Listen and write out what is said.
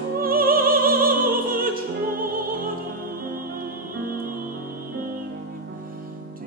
Over Jordan.